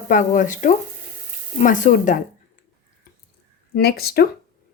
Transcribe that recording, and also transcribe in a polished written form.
ಆಗುವಷ್ಟು ಮಸೂರ್ ದಾಲ್. ನೆಕ್ಸ್ಟು.